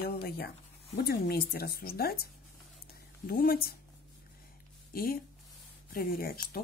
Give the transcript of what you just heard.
Делала я. Будем вместе рассуждать, думать и проверять, что.